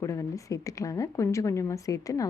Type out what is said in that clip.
கூட வந்து சேர்த்துக்கலாங்க. கொஞ்சம் கொஞ்சமாக சேர்த்து நல்லா.